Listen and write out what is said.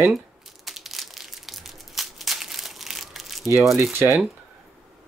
ये वाली चैन।